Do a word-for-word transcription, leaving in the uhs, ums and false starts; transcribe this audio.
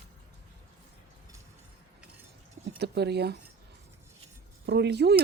Тепер я пролью.